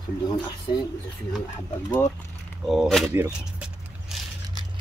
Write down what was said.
اللي هون أحسن، إذا في هون حب أكبر. اوه هذا بيركو.